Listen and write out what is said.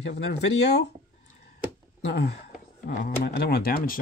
We have another video. Oh, I don't want to damage.